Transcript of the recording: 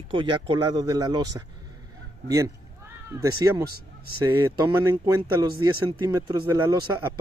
Ya colado de la losa. Bien, decíamos, se toman en cuenta los 10 centímetros de la losa a